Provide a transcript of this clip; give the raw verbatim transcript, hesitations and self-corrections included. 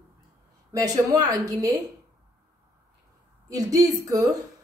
Mais chez moi en Guinée, ils disent que.